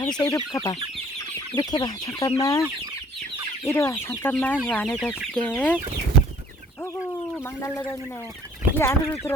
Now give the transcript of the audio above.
하면서 이렇게 봐. 이렇게 봐. 잠깐만. 이리 와. 잠깐만. 이 안에다 줄게. 어구, 막 날라다니네. 이 안으로 들어.